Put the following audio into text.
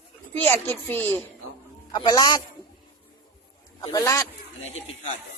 ฟรีอันกินฟรี เอาไปลาด เอาไปลาด อันไหนเฮ็ดผิดพลาด